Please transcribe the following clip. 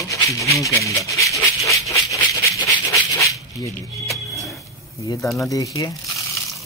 गेहूं के अंदर। ये देखिए, ये दाना देखिए।